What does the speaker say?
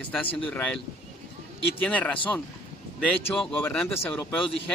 Está haciendo Israel. Y tiene razón. De hecho, gobernantes europeos dijeron